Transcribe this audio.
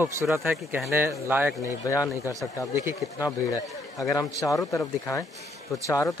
खूबसूरत है कि कहने लायक नहीं, बयान नहीं कर सकते। आप देखिए कितना भीड़ है। अगर हम चारों तरफ दिखाएं तो चारों।